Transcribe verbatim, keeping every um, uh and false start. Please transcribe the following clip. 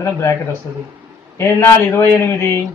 Bracket వస్తుంది. ఏడు నాలుగు ఇరవై ఎనిమిది.